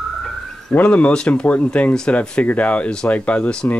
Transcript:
One of the most important things that I've figured out is like by listening